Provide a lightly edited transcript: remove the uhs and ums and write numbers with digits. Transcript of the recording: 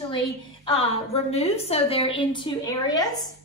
Removed, so they're in two areas.